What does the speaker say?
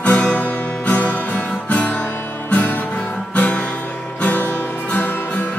(no speech)